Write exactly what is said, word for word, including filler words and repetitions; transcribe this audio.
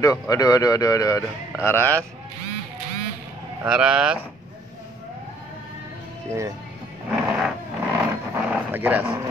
Aduh, aduh, aduh, aduh, aduh, aduh. Aras. Aras. Sini. Lagi, Ras.